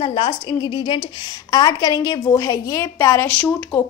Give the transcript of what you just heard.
Last ingredient add करेंगे वो है ये पैराशूट।